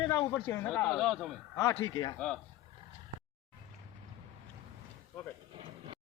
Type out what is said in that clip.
જવું પડશે. હા, જાઓ તમે. હા, ઠીક હે. હા. ઓકે.